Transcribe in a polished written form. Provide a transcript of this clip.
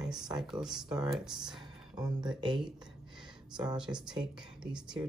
My cycle starts on the 8th, so I'll just take these tear.